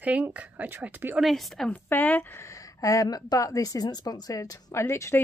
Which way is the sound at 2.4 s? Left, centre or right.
Left.